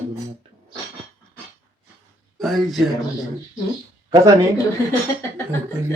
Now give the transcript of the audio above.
काय विचार? कसा नाही?